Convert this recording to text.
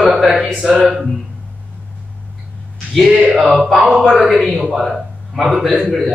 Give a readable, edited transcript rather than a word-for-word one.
लगता है कि सर ये पाँव ऊपर करके नहीं हो पा रहा है, हमारा तो बैलेंस बिगड़ जा।